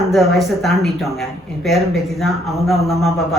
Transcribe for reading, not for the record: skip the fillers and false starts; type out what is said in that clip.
அந்த வயசை தாண்டிட்டோங்க. என் பேரன் பேத்தி தான் அவங்க அவங்க அம்மா அப்பா.